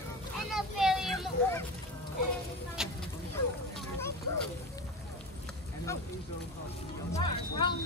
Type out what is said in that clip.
En dan vul je me op.